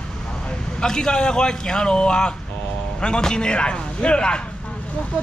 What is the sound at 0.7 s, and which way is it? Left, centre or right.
A man's voice, centre.